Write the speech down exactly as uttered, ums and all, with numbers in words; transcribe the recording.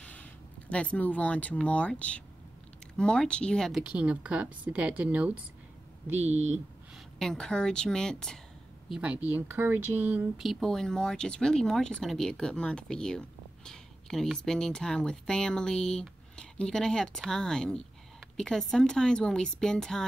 Let's move on to March. March, you have the King of Cups. That denotes the encouragement. You might be encouraging people in March. It's really, March is gonna be a good month for you. You're gonna be spending time with family, and you're gonna have time, because sometimes when we spend time